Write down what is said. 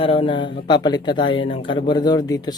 Araw na magpapalit na tayo ng karburador dito.